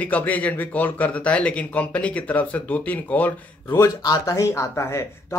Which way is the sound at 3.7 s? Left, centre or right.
Left.